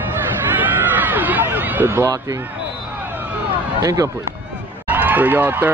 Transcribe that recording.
Good blocking. Incomplete. Here we go, third.